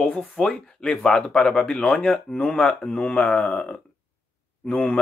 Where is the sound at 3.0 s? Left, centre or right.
Left.